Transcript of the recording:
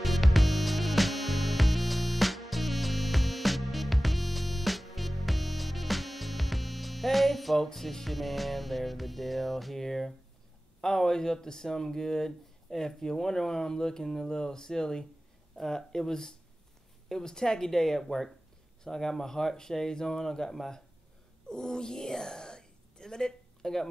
Hey folks, it's your man Larry Liddell here. Always up to something good. If you're wondering why I'm looking a little silly, it was tacky day at work. So I got my heart shades on. I got my, ooh yeah, I got